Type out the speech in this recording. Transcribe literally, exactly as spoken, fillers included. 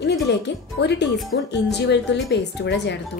ഇനി ഇതിലേക്ക് ഒരു ടീസ്പൂൺ ഇഞ്ചി വെളുത്തുള്ളി പേസ്റ്റ് കൂടെ ചേർത്ത്.